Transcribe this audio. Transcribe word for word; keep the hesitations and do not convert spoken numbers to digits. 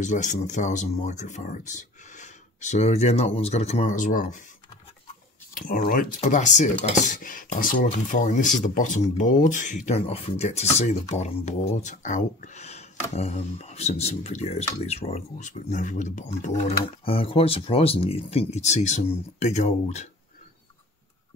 Is less than a thousand microfarads. So again, that one's got to come out as well. All right, but that's it. That's that's all I can find. This is the bottom board. You don't often get to see the bottom board out. Um, I've seen some videos with these Rigels, but never with the bottom board out. Uh, quite surprising. You'd think you'd see some big old